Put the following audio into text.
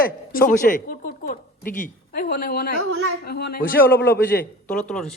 চব হৈছে। ক'ত ক'ত ক'ত? দেখি। এই হোৱা নাই, হোৱা নাই। হোৱা নাই। হৈছে অলপ অলপ, এই যে তলত তলত হৈছে।